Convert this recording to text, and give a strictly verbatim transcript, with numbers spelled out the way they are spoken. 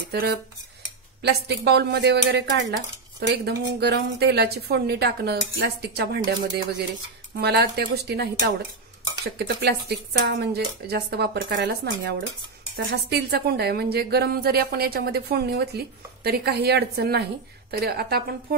तर प्लास्टिक बाउलमध्ये वगैरे काढला तर एकदम गरम तेलाची फोडणी टाकणं प्लास्टिकच्या भांड्यामध्ये वगैरे मला त्या गोष्टी नाहीत आवडत. शक्यतो प्लास्टिकचा म्हणजे जास्त वापर करायलाच नाही आवडत. तर हा स्टीलचा कुंडा आहे, म्हणजे गरम जरी आपण याच्यामध्ये फोडणी ओतली तरी काही अडचण नाही. तर आता आपण फोड